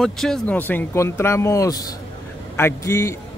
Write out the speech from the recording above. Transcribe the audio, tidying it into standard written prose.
Noches, nos encontramos aquí.